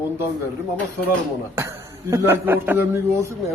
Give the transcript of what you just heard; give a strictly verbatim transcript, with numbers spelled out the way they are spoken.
Ondan veririm ama sorarım ona. İlla ki orta demlik olsun mu?